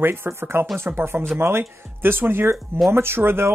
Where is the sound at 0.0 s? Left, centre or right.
Right.